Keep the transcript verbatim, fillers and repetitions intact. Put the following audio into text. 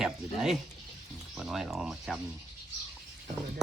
บอยู่ได้ พอน้อยเราเอามาจำนี่